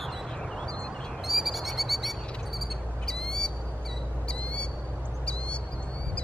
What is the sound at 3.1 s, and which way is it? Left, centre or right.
Bird, centre.